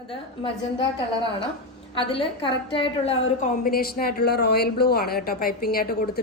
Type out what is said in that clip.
അത് മജന്ത കളറാണ്. അതിൽ കറക്റ്റ് ആയിട്ടുള്ള ഒരു കോമ്പിനേഷൻ ആയിട്ടുള്ള റോയൽ ബ്ലൂ ആണ് കേട്ടോ പൈപ്പിംഗ് ആയിട്ട്.